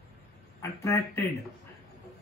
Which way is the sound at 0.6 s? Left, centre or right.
Centre.